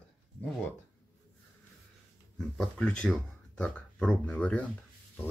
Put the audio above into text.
Ну вот. Подключил так пробный вариант.